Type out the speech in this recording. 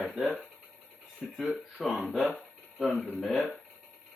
Yerde sütü şu anda döndürmeye.